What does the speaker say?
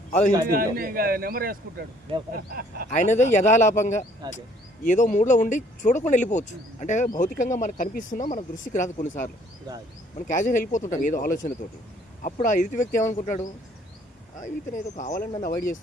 ఆలోచించుకుంటాం. అన్ని ఇంకా నెమరు వేసుకుంటాడు. ఆయనదో యథాలాపంగా ఏదో మూడ్లో ఉండి చూడకుండా వెళ్ళిపోవచ్చు. అంటే భౌతికంగా మనకు కనిపిస్తున్నా మన దృష్టికి రాదు కొన్నిసార్లు. రాదు. మనం క్యాజువల్ వెళ్ళిపోతుంటాం ఏదో ఆలోచనతోటి. అప్పుడు ఆ ఎదుటి వ్యక్తి ఏమనుకుంటాడు, ఇతను ఏదో కావాలని నన్ను అవాయిడ్ చేస్తున్నాడు.